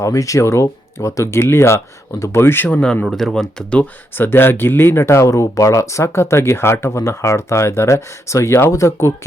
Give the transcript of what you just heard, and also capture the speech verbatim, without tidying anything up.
ಸ್ವಾಮೀಜಿ ಅವರು ಇವತ್ತು ಗಿಲ್ಲಿಯ ಒಂದು ಭವಿಷ್ಯವನ್ನು ನುಡಿದಿರುವಂಥದ್ದು. ಸದ್ಯ ಗಿಲ್ಲಿ ನಟ ಅವರು ಬಹಳ ಸಖತ್ತಾಗಿ ಆಟವನ್ನು ಆಡ್ತಾ ಇದ್ದಾರೆ. ಸೊ ಯಾವುದಕ್ಕೂ.